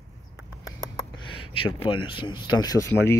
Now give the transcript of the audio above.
Черпальницу. Там все смоли.